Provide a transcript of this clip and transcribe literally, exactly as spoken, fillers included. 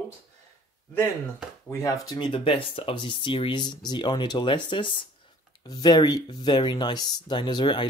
Then we have, to me, the best of this series, the Ornitholestes. Very, very nice dinosaur. I